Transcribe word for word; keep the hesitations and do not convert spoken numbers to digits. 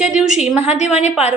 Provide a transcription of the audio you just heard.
दिवशी महादेवाने पार्वती.